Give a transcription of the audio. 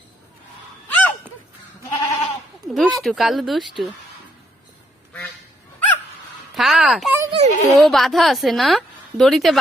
দুষ্টু কালু দুষ্টু। থাক, ও বাধা আছে না দড়িতে।